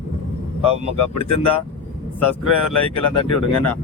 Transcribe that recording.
பாப்போம் மக்கா. பிடிச்சிருந்தா subscriber like எல்லாம் தட்டி விடுங்க என்ன.